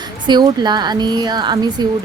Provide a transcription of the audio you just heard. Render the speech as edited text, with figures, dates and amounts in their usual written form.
सीवूडला आणि आम्ही सीवूड.